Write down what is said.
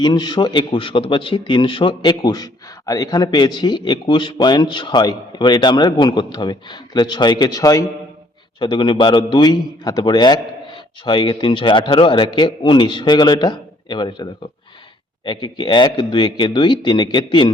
321। কত পাচ্ছি? 321। আর এখানে পেয়েছি 21.6। এবার এটা আমরা গুণ করতে হবে। তাহলে 6কে 6, 6 দুগুণে 12, 2, হাতে পড়ে 1, 6 একে 3 6 18, আর একে 19 হয়ে গেল এটা। এবার এটা দেখো, 1 একে 1, 2 একে 2, 3 একে 3।